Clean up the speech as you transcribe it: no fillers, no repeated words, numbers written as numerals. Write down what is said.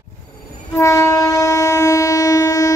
(no speech)